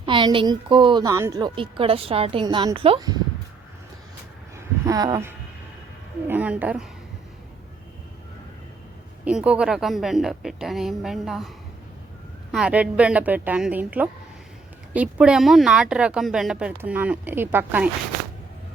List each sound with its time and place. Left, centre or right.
0.0 s a woman's voice: centre
4.5 s a sound: centre
6.2 s a woman's voice: centre
9.2 s a woman's voice: centre